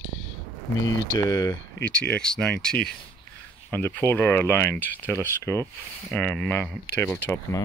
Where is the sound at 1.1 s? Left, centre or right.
Centre.